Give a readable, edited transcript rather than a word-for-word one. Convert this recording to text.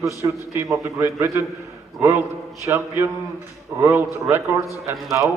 Pursuit team of the Great Britain, world champion, world record, and now